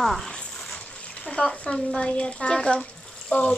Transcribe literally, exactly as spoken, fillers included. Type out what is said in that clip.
I got some by your dad. Here you go. Oh.